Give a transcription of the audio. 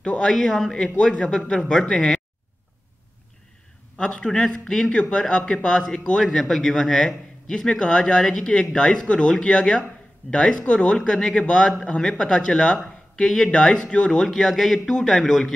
तो आइए हम एक और एग्जांपल की तरफ बढ़ते हैं। अब स्टूडेंट स्क्रीन के ऊपर आपके पास एक और एग्जांपल गिवन है जिसमें कहा जा रहा है जी कि एक डाइस को रोल किया गया। डाइस को रोल करने के बाद हमें पता चला कि ये डाइस जो रोल किया गया ये 2 टाइम रोल किया।